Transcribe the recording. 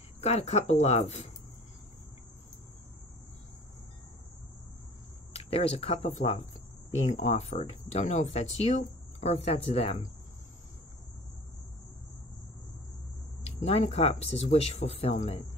Got a cup of love. There is a cup of love being offered. Don't know if that's you or if that's them. Nine of Cups is wish fulfillment.